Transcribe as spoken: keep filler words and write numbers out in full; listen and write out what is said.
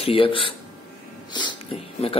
three x, नहीं मैं।